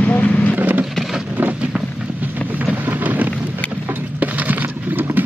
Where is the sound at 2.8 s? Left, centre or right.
Right.